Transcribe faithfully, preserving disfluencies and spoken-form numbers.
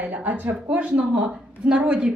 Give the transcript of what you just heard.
Адже в кожного в народі.